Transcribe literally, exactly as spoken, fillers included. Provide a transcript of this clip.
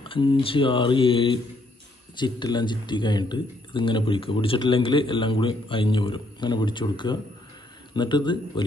അഞ്ച് ആറ് ഏഴ് ചിറ്റെല്ലാം ചിറ്റി കഴിഞ്ഞിട്ട് ഇതിങ്ങനെ പിടിക്കുക. പിടിച്ചിട്ടില്ലെങ്കിൽ എല്ലാം കൂടി അഴിഞ്ഞു വരും. അങ്ങനെ പിടിച്ചു കൊടുക്കുക. എന്നിട്ടിത് വലി.